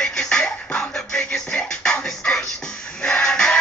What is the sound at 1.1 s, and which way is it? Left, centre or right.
Music, centre.